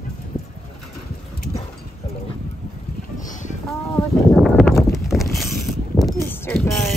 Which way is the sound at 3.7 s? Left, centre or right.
Centre.